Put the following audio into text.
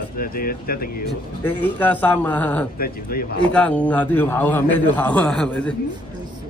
即係一定要。 A+3啊即係點都要跑。 A+5啊都要跑啊，咩都要跑啊，係咪先？